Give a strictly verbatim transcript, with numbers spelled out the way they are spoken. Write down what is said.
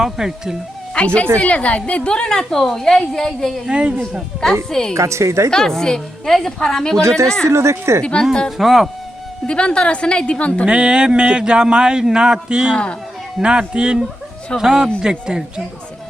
সব এসেছিল। আইসাই চলে যায়, দে- দূরে না তো, এই যে এই যে এই এই যে সব। কাছে। কাছেই, তাই তো? কাছে, এই যে ফার্মে বলে না, পুজোতে এসেছিল দেখতে? দীপান্তর। সব। দীপান্তর আছে না, এই দীপান্তর। মেয়ে মেয়ে জামাই, নাতি হ্যাঁ। নাতিন সব দেখতে এসেছিল।